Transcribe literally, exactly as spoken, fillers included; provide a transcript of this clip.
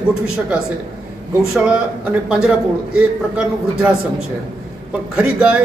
ગોઠવી શકાશે. ગૌશાળા અને પાંજરાપોળ એ એક પ્રકારનું વૃદ્ધાશ્રમ છે, પણ ખરી ગાય.